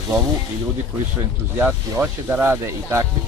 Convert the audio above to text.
Zovu i ljudi koji su entuzijasti, hoće da rade i takvi.